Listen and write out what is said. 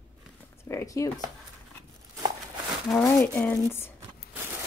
It's very cute. All right, and